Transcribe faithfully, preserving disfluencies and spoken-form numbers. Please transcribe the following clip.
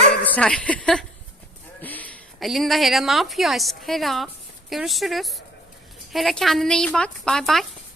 Yere düşer. Alinda, Hera ne yapıyor aşk? Hera, görüşürüz. Hera, kendine iyi bak. Bay bay.